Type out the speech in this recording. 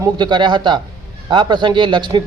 મુગ્ધ કર્યા હતા. આ પ્રસંગે લક્ષ્મી.